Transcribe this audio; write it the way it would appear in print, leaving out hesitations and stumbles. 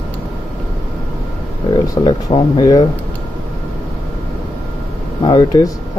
We will select from here. Now it is.